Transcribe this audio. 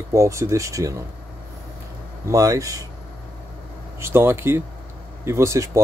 Qual se destinam. Mas estão aqui e vocês podem.